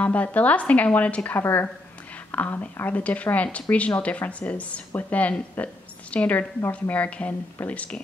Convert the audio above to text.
But the last thing I wanted to cover are the different regional differences within the standard North American release